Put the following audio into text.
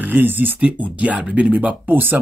Résister au diable, bien aimé, baposa.